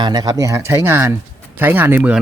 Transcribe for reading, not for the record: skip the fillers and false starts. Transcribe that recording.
นะครับเนี่ยฮะใช้งานในเมือง